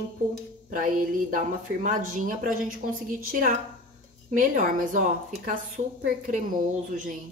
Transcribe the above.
Pra ele dar uma firmadinha pra gente conseguir tirar melhor. Mas, ó, fica super cremoso, gente.